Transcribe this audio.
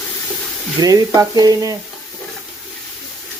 Gravy પાકે એને.